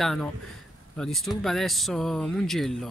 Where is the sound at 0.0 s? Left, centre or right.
Centre.